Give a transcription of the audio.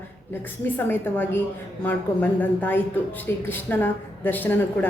ಲಕ್ಷ್ಮೀ ಸಮೇತವಾಗಿ ಮಾಡ್ಕೊಂಡ್ಬಂದಂತಾಯಿತು. ಶ್ರೀಕೃಷ್ಣನ ದರ್ಶನನೂ ಕೂಡ.